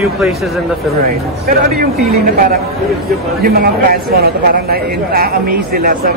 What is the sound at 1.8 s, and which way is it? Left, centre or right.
Speech, right.